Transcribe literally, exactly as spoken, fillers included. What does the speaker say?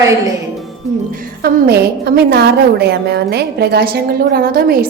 ഇല്ലേ? ഉം. അമ്മേ, അമ്മ ഇന്ന് ആരുടെ കൂടെയാ അമ്മേ വന്നേ? പ്രകാശങ്ങളുടെ കൂടാണോ അതോ മേഴ്സി?